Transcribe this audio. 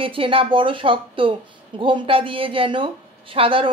চেনা বড় শক্ত, ঘোমটা দিয়ে যেন সাধারণ।